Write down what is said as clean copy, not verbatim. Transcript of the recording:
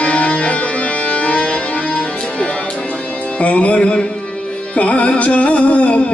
আমার কাঁচা।